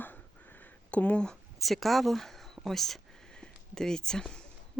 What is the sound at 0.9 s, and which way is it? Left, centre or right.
Speech, left.